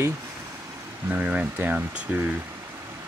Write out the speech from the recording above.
And then we went down to